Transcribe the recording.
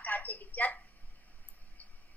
កើតជាវិចិត្រ។